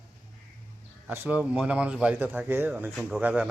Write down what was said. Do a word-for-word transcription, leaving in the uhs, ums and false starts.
আসলে মহিলা মানুষ বাড়িতে থাকে, অনেক সময় ঢোকা যায় না।